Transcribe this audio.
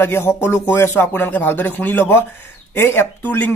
লাগে সকলো কৈ আছো, আপোনালোকে ভালদৰে শুনি ল'ব। এই এপটোৰ লিংক।